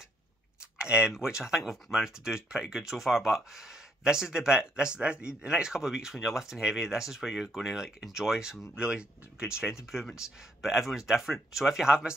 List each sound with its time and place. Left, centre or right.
0.7 s speech: centre